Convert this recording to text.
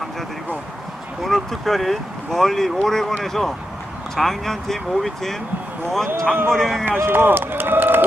감사드리고 오늘 특별히 멀리 오레곤에서 작년 팀 OB팀 먼 장거리 여행하시고.